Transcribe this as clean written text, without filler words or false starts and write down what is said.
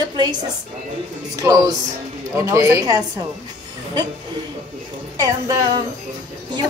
The place is closed. You know, it's a castle. And you